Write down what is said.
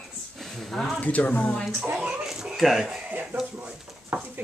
Guitar Man. Mooi. Kijk. Ja, dat is mooi. Die vind